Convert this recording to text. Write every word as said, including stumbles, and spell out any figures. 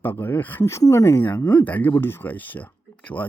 압박을 한순간에 그냥 날려버릴 수가 있어요. 좋아.